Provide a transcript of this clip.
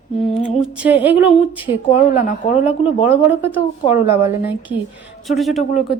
উচ্ছে, এগুলো উচ্ছে, করলা না, করলাগুলো বড় বড়কে তো করলা বলে না কি, ছোটো ছোটোগুলোকে।